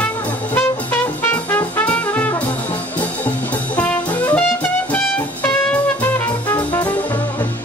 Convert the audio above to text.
(no speech)